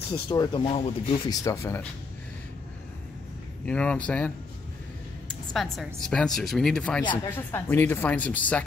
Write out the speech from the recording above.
What's the store at the mall with the goofy stuff in it? You know what I'm saying? Spencer's. Spencer's. We need to find some. There's a Spencer's. We need to find some sex.